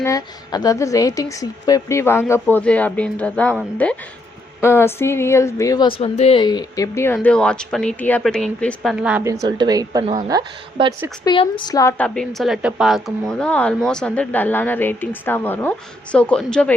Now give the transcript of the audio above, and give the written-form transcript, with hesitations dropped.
அதாவது ரேட்டிங்ஸ் இப்போ எப்படி வாங்க போகுது அப்படின்றதான் வந்து சீரியல் வியூவர்ஸ் வந்து எப்படி வந்து வாட்ச் பண்ணி TRP rating increase பண்ணலாம் அப்படின்னு சொல்லிட்டு வெயிட் பண்ணுவாங்க. But 6 PM slot அப்படின்னு சொல்லிட்டு பார்க்கும்போது ஆல்மோஸ்ட் வந்து டல்லான ரேட்டிங்ஸ் தான் வரும். ஸோ கொஞ்சம்.